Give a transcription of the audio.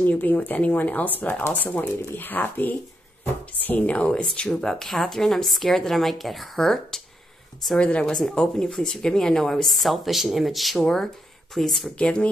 You being with anyone else, but I also want you to be happy. Does he know it's true about Catherine? I'm scared that I might get hurt. Sorry that I wasn't open. You please forgive me. I know I was selfish and immature. Please forgive me.